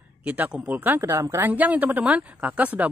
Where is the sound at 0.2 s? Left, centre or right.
Centre.